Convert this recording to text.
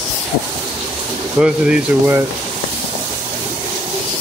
Both of these are wet.